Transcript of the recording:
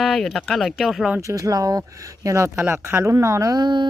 Yuav rov qab los coj hlau ntsw hlau, yuav los tas lam qhav lub no na.